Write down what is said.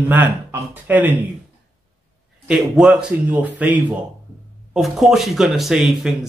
Man. I'm telling you. It works in your favor. Of course she's going to say things.